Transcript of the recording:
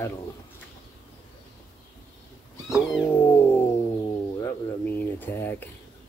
Oh, that was a mean attack.